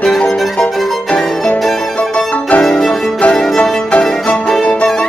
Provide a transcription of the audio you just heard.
(no speech)